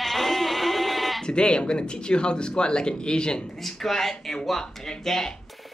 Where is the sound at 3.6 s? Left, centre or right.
Centre.